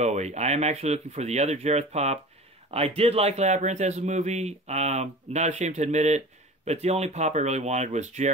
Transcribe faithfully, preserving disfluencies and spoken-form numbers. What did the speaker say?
Bowie. I am actually looking for the other Jareth pop. I did like Labyrinth as a movie. Um, not ashamed to admit it, but the only pop I really wanted was Jareth.